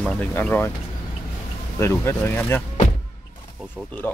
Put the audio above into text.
Màn hình Android đầy đủ hết rồi anh em nhé. Hộp số tự động.